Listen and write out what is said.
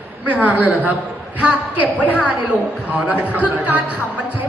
ไม่ห่างเลยเหรอครับ ค่ะเก็บไว้ฮาในโรงค่ะ อ๋อได้ครับ คือการขำมันใช้